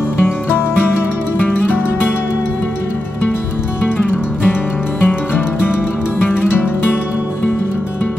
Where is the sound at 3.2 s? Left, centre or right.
Left.